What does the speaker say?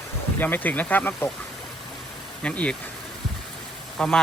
ยังไม่ถึงนะครับ น้ำตก ยังอีก ประมาณ